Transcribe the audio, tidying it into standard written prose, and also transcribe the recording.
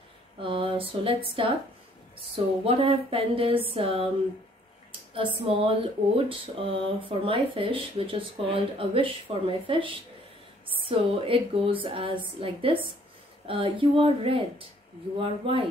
So let's start. So what I have penned is a small ode for my fish, which is called A Wish for My Fish. So it goes as like this. You are red, you are white.